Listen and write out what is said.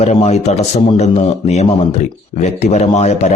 പരമായി തടസ്സമുണ്ടെന്ന് നിയമമന്ത്രി. വ്യക്തിപരമായ.